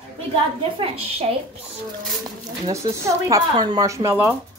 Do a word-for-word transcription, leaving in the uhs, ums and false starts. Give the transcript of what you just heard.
We got different shapes. And this is So we popcorn marshmallow.